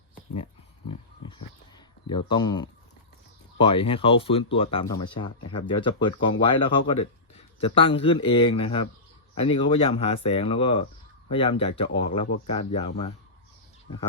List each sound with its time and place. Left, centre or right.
2.0 s speech: centre